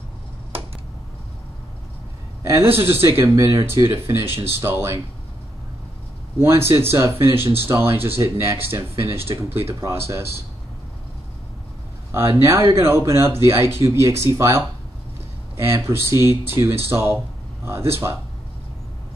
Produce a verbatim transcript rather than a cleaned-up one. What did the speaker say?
And this will just take a minute or two to finish installing. Once it's uh, finished installing, just hit next and finish to complete the process. Uh, now you're gonna open up the iCube E X E file and proceed to install uh, this file.